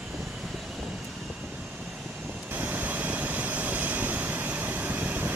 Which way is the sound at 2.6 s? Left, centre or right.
Right.